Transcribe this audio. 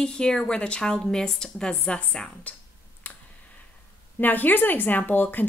Here where the child missed the Z sound. Now here's an example.